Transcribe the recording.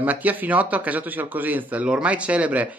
Mattia Finotto accasatosi al Cosenza, l'ormai celebre